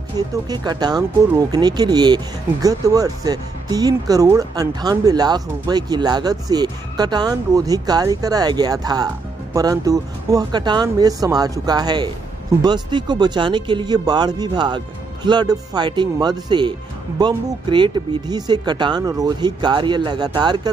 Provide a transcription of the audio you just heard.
खेतों के कटान को रोकने के लिए गत वर्ष 3 करोड़ 98 लाख रुपए की लागत से कटान रोधी कार्य कराया गया था, परंतु वह कटान में समा चुका है। बस्ती को बचाने के लिए बाढ़ विभाग फ्लड फाइटिंग मद से बम्बू क्रेट विधि से कटान रोधी कार्य लगातार कर।